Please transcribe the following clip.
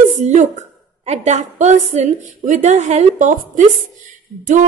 Look at that person with the help of this door.